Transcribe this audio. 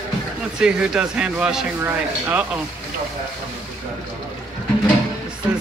Let's see who does hand washing right. Uh-oh. This is